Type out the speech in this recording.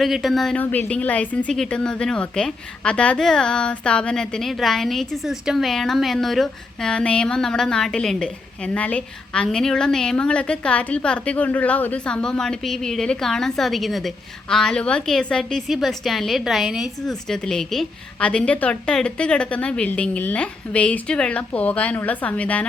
കിട്ടുന്നതിനോ building licence കിട്ടുന്നതിനുമൊക്കെ അതാത് സ്ഥാപനത്തിന് drainage system വേണം എന്നൊരു നിയമം നമ്മുടെ നാട്ടിലുണ്ട്. എന്നാൽ അങ്ങനെയുള്ള നിയമങ്ങളൊക്കെ കാറ്റിൽ പറത്തിക്കൊണ്ടുള്ള ഒരു സംഭവമാണ് ഇപ്പോൾ ഈ വീഡിയോയിൽ കാണാൻ സാധിക്കുന്നത്. ആലുവ KSRTC bus സ്റ്റാൻഡിലെ drainage സിസ്റ്റത്തിലേക്ക് അതിന്റെ തൊട്ടടുത്ത് കിടക്കുന്ന ബിൽഡിങ്ങിൽ വേസ്റ്റ് വെള്ളം പോകാനുള്ള സംവിധാനം.